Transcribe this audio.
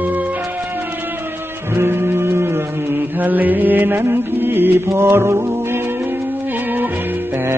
เรื่องทะเลนั้นพี่พอรู้ แต่